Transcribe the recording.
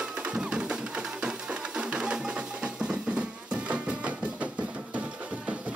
(no speech)